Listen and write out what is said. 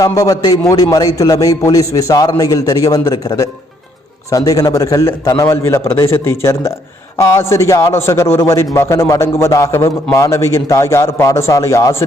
சம்பவத்தை மூடி மறைத்துள்ளமை போலீஸ் விசாரணையில் தெரிய வந்திருக்கிறது. சந்தேக நபர்கள் தனமல்வில பிரதேசத்தைச் சேர்ந்த ஆசிரிய ஆலோசகர் ஒருவரின் மகனும் அடங்குவதாகவும் மாணவியின் தாயார் பாடசாலை ஆசிரியர்.